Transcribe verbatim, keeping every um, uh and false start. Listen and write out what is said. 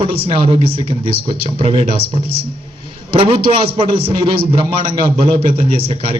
హాస్పిటల్స్ని ఆరోగ్యశ్రీ కింద తీసుకొచ్చాం. Private hospitals, ప్రభుత్వ హాస్పిటల్స్ని ఈరోజు బ్రహ్మాండంగా బలోపేతం చేసే కార్యక్రమం.